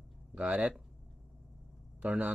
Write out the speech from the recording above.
Got it? Turn on.